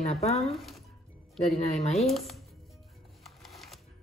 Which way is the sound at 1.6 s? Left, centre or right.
Left.